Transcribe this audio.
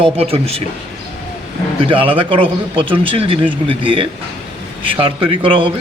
অপচনশীল দুইটা আলাদা করা হবে। পচনশীল জিনিসগুলি দিয়ে সার তৈরি করা হবে।